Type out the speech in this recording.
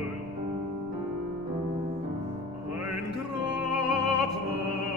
Ein Grabmal.